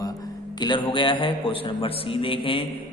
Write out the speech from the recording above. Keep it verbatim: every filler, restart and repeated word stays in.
Clear हो गया है। Question number C देखें।